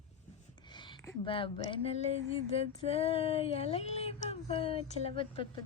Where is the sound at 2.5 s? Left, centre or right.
Left.